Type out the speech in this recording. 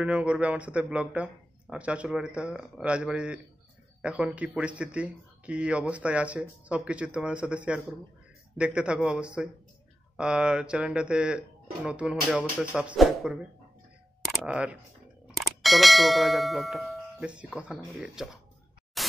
Continue করবে আমার সাথে ব্লগটা। আর চাঁচল বাড়িতে রাজবাড়ি এখন কি পরিস্থিতি, কি অবস্থায় আছে, সব কিছু তোমাদের সাথে শেয়ার করব, দেখতে থাকো অবশ্যই। আর চ্যানেলটাতে নতুন হলে অবশ্যই সাবস্ক্রাইব করবে। আর চলো শুরু করা যাক ব্লগটা, বেশি কথা না বাড়িয়ে চলো।